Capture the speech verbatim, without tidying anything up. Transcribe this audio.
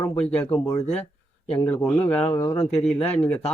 போய் கேட்கும் பொழுது எங்களுக்கு ஒன்றும் விவரம் தெரியல, நீங்கள்.